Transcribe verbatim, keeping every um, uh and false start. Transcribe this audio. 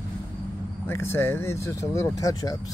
Like I said, it's just a little touch-up.